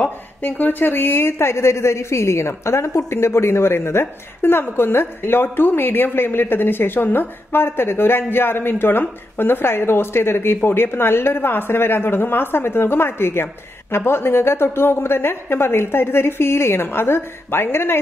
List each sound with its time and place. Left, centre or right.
0.4 s a woman's voice: left